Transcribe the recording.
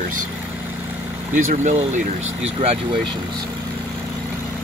These are milliliters, these graduations.